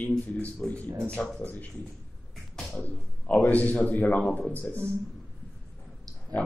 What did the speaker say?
Für das, wo ich Ihnen sage, dass ich stehe. Also, aber es ist natürlich ein langer Prozess. Ja.